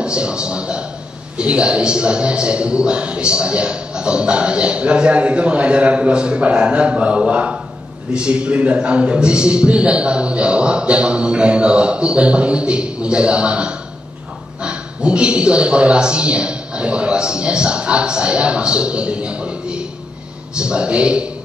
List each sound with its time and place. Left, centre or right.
0.0 s a man's voice: centre